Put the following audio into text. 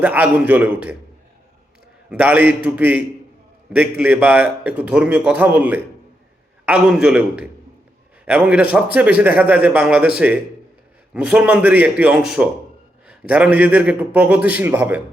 আগুন জ্বলে উঠে। দাড়ি টুপি দেখলে বা একটু ধর্মীয় কথা বললে আগুন জ্বলে উঠে। এবং এটা সবচেয়ে বেশি দেখা যায় যে বাংলাদেশে মুসলমানদেরই একটি অংশ যারা নিজেদেরকে একটু প্রগতিশীল ভাবেন।